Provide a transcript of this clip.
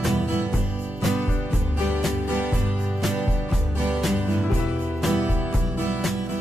(no speech)